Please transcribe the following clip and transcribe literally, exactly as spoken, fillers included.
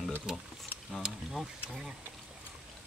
Được không? Ngon. Ngon, ngon.